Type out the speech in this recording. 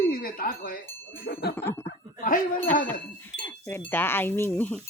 แว่นตาข่อย ไปมันละนั่น แว่นตาไอมิ่ง